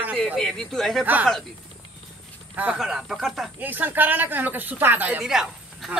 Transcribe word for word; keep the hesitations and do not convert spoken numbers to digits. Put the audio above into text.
दे दे दी तू ऐसे पकड़ दी। पकड़ा पकड़ता। ऐसा करा ना कि हम लोग के सुता दे। धीरे आओ।